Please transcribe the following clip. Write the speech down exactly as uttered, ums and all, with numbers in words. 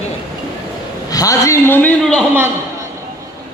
Haji Mominur Rahman.